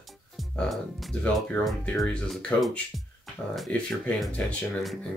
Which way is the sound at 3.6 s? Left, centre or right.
Left.